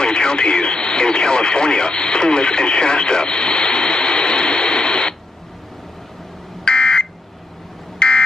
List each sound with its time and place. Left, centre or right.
0.0 s radio: left
6.6 s smoke detector: left
8.0 s a sound: left